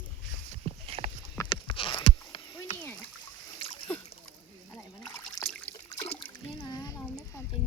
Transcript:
อุ้ยนี่ไง อะไรวะเนี่ย นี่นะ เราไม่ควรเป็น